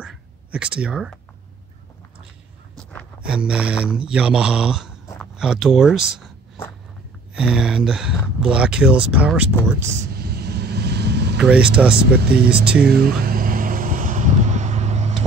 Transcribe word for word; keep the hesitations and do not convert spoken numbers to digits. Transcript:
X T R, and then Yamaha Outdoors and Black Hills Power Sports graced us with these two.